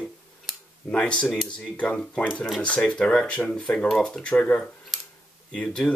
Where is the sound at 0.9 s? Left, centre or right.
Centre.